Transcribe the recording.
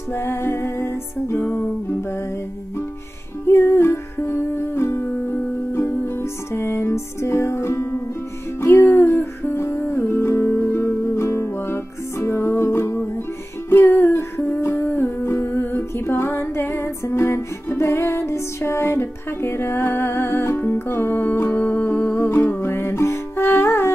Less alone, but you stand still, you walk slow, you keep on dancing when the band is trying to pack it up and go. And I